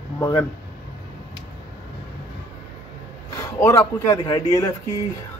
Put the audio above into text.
मगन। और आपको क्या दिखाया, DLF की।